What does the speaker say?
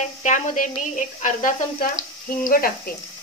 त्यामध्ये मी एक अर्धा चमचा हिंग टाकते.